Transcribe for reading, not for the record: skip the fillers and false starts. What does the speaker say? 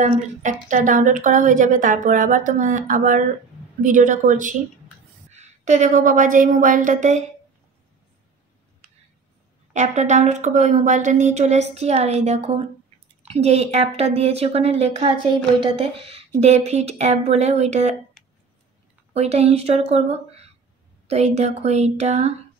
একটা ডাউনলোড করা হয়ে যাবে, তারপর আবার তোমার আবার ভিডিওটা করছি। তো দেখো বাবা যেই মোবাইলটাতে অ্যাপটা ডাউনলোড করবে ওই মোবাইলটা নিয়ে চলে এসেছি। আর এই দেখো যেই অ্যাপটা দিয়েছে ওখানে লেখা আছে এই বইটাতে ডেফিট অ্যাপ বলে, ওইটা ইনস্টল করব। তো এই দেখো এইটা।